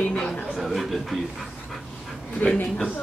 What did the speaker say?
Cleaning. Yeah, very dirty. Cleaning.